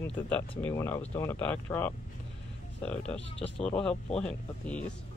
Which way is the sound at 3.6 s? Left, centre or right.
Centre.